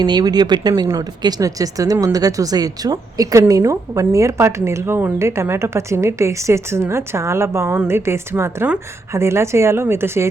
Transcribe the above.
నేను ఏ వీడియో పెట్టినా మీకు నోటిఫికేషన్ వచ్చేస్తుంది, ముందుగా చూసేయచ్చు. ఇక్కడ నేను 1 ఇయర్ పాటు నిల్వ ఉండే టమాటో పచ్చడిని టేస్ట్ చేస్తున్నా. చాలా బాగుంది టేస్ట్ మాత్రం. అది ఎలా చేయాలో మీతో షేర్